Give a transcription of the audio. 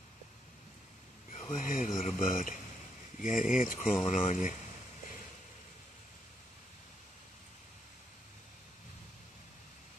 Go ahead, little bud. You got ants crawling on you.